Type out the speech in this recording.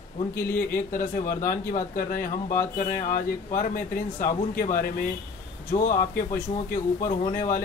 उनके लिए एक तरह से वरदान की बात कर रहे हैं। हम बात कर रहे हैं आज एक परमेथ्रिन साबुन के बारे में, जो आपके पशुओं के ऊपर होने वाले।